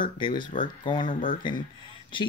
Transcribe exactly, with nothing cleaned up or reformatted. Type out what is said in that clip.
They was work going to work and cheating.